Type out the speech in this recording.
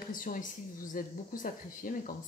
L'impression ici que vous êtes beaucoup sacrifié, mais comme